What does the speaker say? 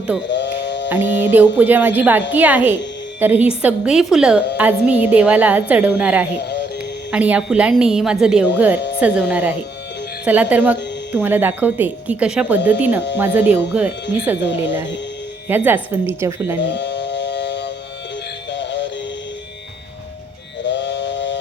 आणि देवपूजा माझी बाकी आहे, तर ही सगळी फुलं आज मी देवाला चढवणार आहे आणि या फुलांनी माझं देवघर सजवणार आहे. चला तर मग तुम्हाला दाखवते की कशा पद्धतीनं माझं देवघर मी सजवलेलं आहे ह्या जास्वंदीच्या फुलांनी.